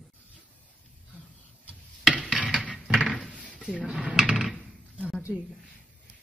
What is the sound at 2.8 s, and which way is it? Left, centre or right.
Cupboard open or close, centre.